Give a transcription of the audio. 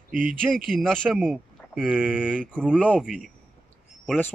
I dzięki naszemu królowi Bolesławowi.